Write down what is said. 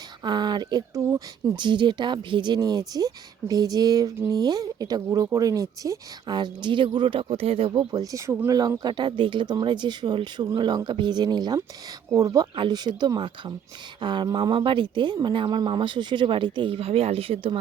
আর একটু জিরেটা ভেজে নিয়েছি, ভেজে নিয়ে এটা গুঁড়ো করে নিচ্ছি। আর জিরে গুঁড়োটা কোথায় দেবো বলছি, শুকনো লঙ্কাটা দেখলে তোমরা যে শুকনো লঙ্কা ভেজে নিলাম, করব আলু সেদ্ধ মাখাম। আর মামা বাড়িতে, মানে আমার মামা শ্বশুরের বাড়িতে এইভাবে আলু সেদ্ধ।